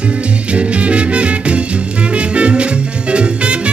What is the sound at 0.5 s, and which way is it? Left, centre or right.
Music, right.